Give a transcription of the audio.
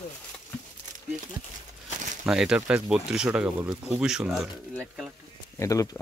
না, এটার প্রাইস 3200 টাকা পড়বে, খুবই সুন্দর। এটা হলো।